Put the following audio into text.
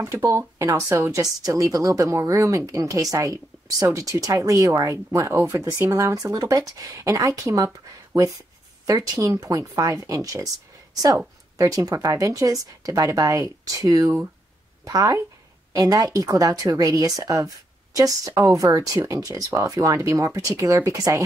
Comfortable, and also just to leave a little bit more room in case I sewed it too tightly or I went over the seam allowance a little bit. And I came up with 13.5 inches. So 13.5 inches divided by 2 pi, and that equaled out to a radius of just over 2 inches. Well, if you wanted to be more particular, because I